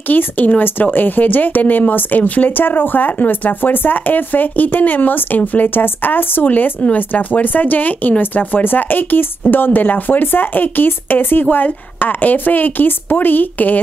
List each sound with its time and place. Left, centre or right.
0.1 s speech: left
6.4 s speech: left